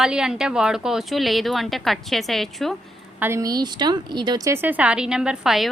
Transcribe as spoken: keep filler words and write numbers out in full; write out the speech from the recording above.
అంటే వాడుకోవచ్చు, లేదు అంటే కట్ చేసేయచ్చు, అది మీ ఇష్టం. ఇది వచ్చేసి శారీ నెంబర్ ఫైవ్.